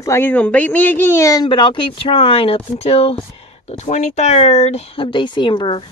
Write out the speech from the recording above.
Looks like he's going to beat me again, but I'll keep trying up until the 23rd of December.